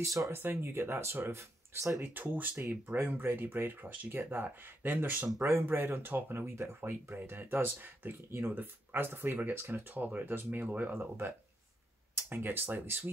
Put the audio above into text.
Sort of thing. You get that sort of slightly toasty brown bready bread crust. You get that. Then there's some brown bread on top and a wee bit of white bread, and it does, you know, as the flavour gets kind of taller, it does mellow out a little bit and get slightly sweet.